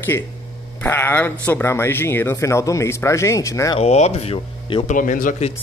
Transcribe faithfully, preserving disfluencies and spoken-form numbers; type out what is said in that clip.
Quê? Pra sobrar mais dinheiro no final do mês pra gente, né? Óbvio. Eu, pelo menos, acredito.